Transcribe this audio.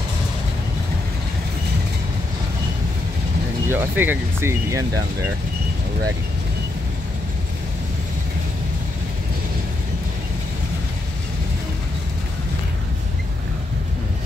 And I think I can see the end down there already.